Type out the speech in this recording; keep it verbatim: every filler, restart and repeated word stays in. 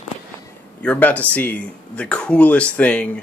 You're about to see the coolest thing.